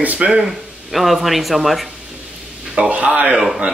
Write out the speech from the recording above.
Spoon. I love honey so much. Ohio honey.